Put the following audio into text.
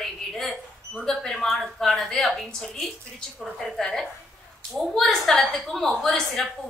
வீடு முருகப்பெருமானுக்கானது அப்படின்னு சொல்லி பிரிச்சு கொடுத்திருக்காரு. ஒவ்வொரு ஸ்தலத்துக்கும் ஒவ்வொரு சிறப்பு.